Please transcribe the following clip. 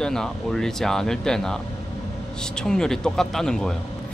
때나 올리지 않을 때나 시청률이 똑같다는 거예요.